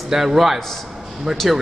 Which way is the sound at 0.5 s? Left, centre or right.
Centre.